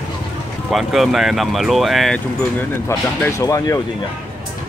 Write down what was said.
Quán cơm này nằm ở lô E, chung cư Nguyễn Thiện Thuật. Đây số bao nhiêu chị nhỉ?